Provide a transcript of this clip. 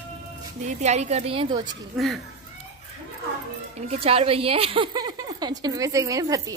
दीदी तैयारी कर रही हैं दोज की। इनके 4 भैया हैं जिनमें से एक मेरे पति।